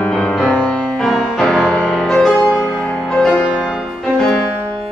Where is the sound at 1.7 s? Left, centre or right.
Centre.